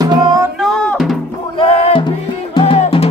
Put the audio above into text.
Son nou pou delivre.